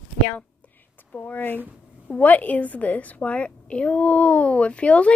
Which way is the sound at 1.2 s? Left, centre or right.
Left.